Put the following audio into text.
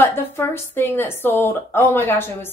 But the first thing that sold, oh my gosh, I was